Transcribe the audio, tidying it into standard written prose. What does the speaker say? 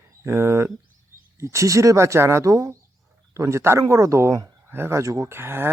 지시를 받지 않아도 또 이제 다른 거로도 해가지고.